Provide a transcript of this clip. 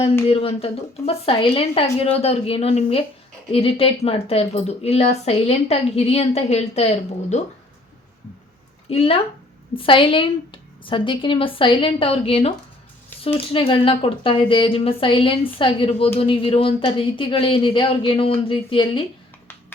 ಬಂದಿರುವಂಥದ್ದು. ತುಂಬ ಸೈಲೆಂಟ್ ಆಗಿರೋದು ಅವ್ರಿಗೇನೋ ನಿಮಗೆ ಇರಿಟೇಟ್ ಮಾಡ್ತಾ ಇರ್ಬೋದು, ಇಲ್ಲ ಸೈಲೆಂಟಾಗಿ ಇರಿ ಅಂತ ಹೇಳ್ತಾ ಇರ್ಬೋದು, ಇಲ್ಲ ಸೈಲೆಂಟ್ ಸದ್ಯಕ್ಕೆ ನಿಮ್ಮ ಸೈಲೆಂಟ್ ಅವ್ರಿಗೇನೋ ಸೂಚನೆಗಳನ್ನ ಕೊಡ್ತಾ ಇದೆ. ನಿಮ್ಮ ಸೈಲೆನ್ಸ್ ಆಗಿರ್ಬೋದು, ನೀವಿರುವಂಥ ರೀತಿಗಳೇನಿದೆ ಅವ್ರಿಗೇನೋ ಒಂದು ರೀತಿಯಲ್ಲಿ.